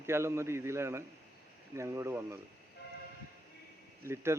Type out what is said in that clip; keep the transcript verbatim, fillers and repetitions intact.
എന്ന രീതിയിലാണ് ഞങ്ങളിവിടെ വന്നത്. ലിറ്റർ.